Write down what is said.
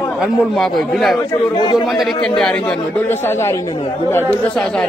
Ali moolu maakoyi, billahi. Moo doolu maŋ tara kendeyaariŋ jaŋ noo, doolu be saasaariŋ ne noo, billahi, doolu be saasaariŋ.